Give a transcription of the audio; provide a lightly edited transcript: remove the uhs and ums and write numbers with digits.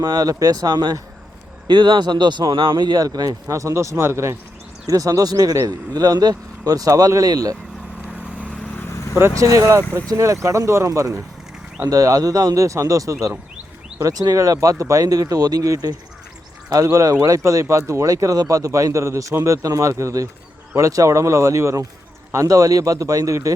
இல்லை பேசாமல் இதுதான் சந்தோஷம், நான் அமைதியாக இருக்கிறேன், நான் சந்தோஷமாக இருக்கிறேன், இது சந்தோஷமே கிடையாது. இதில் வந்து ஒரு சவால்களே இல்லை. பிரச்சனைகளை கடந்து வரோம் பாருங்கள், அதுதான் வந்து சந்தோஷத்தை தரும். பிரச்சனைகளை பார்த்து பயந்துக்கிட்டு ஒதுங்கிக்கிட்டு, அதுபோல் உழைப்பதை பார்த்து உழைக்கிறத பார்த்து பயந்துடுறது, சோம்பேறித்தனமாக இருக்கிறது, உழைச்சா உடம்புல வலி வரும், அந்த வலியை பார்த்து பயந்துக்கிட்டு.